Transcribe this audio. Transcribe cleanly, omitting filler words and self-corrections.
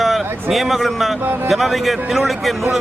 ನಿಯಮಗಳನ್ನು ಜನರಿಗೆ ತಿಳುವಳಿಕೆ.